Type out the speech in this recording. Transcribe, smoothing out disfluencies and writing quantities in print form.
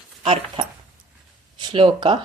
ಅರ್ಥ. ಶ್ಲೋಕ.